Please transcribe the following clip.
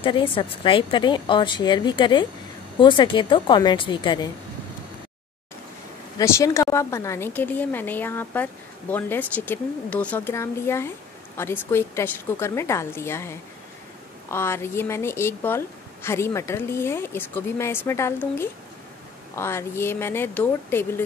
करें, सब्सक्राइब करें और शेयर भी करें, हो सके तो कमेंट्स भी करें। रशियन कबाब बनाने के लिए मैंने यहाँ पर बोनलेस चिकन 200 ग्राम लिया है और इसको एक प्रेशर कुकर में डाल दिया है। और ये मैंने एक बॉल हरी मटर ली है, इसको भी मैं इसमें डाल दूँगी। और ये मैंने 2 टेबल